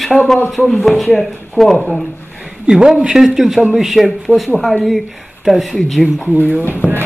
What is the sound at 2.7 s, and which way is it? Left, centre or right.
A man's voice, centre.